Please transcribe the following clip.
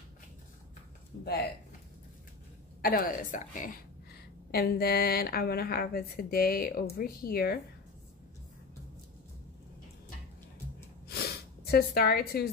But I don't let it stop me. And then I'm gonna have a today over here. To start Tuesday.